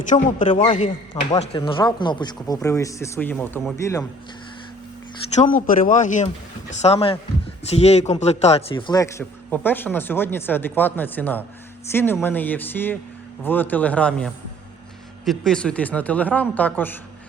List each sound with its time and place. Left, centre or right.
0.1 s a man's voice: left
5.3 s a man's voice: left; by 17.0 s centre